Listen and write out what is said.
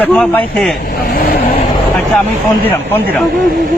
তোমার বাইকে। আচ্ছা, আমি ফোন দিলাম, ফোন দিলাম।